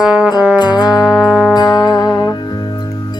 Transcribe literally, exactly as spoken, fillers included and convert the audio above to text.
(no speech)